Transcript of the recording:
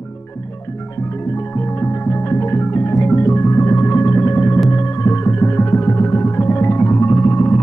(no speech)